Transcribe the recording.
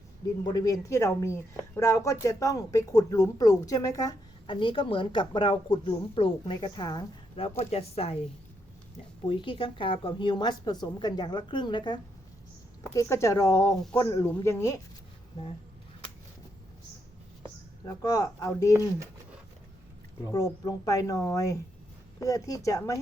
ดินบริเวณที่เรามี เราก็จะต้องไปขุดหลุมปลูกใช่ไหมคะ อันนี้ก็เหมือนกับเราขุดหลุมปลูกในกระถาง เราก็จะใส่ เนี่ยปุ๋ยขี้ค้างคาวกับฮิวมัสผสมกันอย่างละครึ่งนะคะ เก๊ก็จะรองก้นหลุมอย่างนี้ นะ แล้วก็เอาดิน กลบลงไปหน่อย เพื่อที่จะไม่